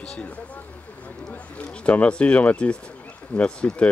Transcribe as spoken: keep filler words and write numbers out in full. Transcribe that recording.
Difficile. Je te remercie, Jean-Baptiste. Merci de